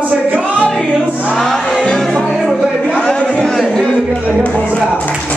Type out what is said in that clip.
Say, God is my everything. Y'all put your hands together, help us out.